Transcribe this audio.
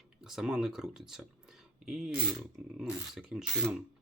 Сама не крутиться. І, ну, ось таким чином.